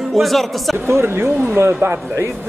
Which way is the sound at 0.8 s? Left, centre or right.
Right.